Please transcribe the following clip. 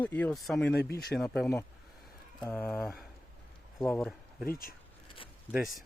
І от самий найбільший, напевно, Flower Rich. Десь.